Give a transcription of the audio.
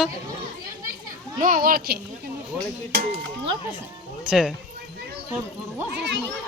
નો ઓળખે. છે. થોડું થોડું હો.